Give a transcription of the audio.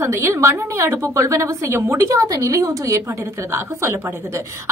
சந்தையில் மண்ணெண்ணெய் அடுப்பு கொள்வனவு செய்ய முடியாத நிலை ஒன்று ஏற்பட்டிருக்கிறதாக சொல்லப்படுகிறது.